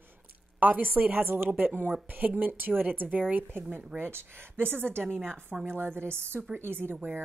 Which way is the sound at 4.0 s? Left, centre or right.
Right.